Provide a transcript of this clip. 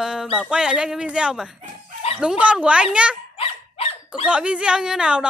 Bảo quay lại cho anh cái video mà. Đúng con của anh nhá. Gọi video như nào.